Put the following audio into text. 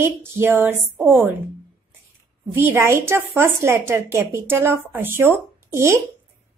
8 years old. We write a first letter capital of Ashok, A.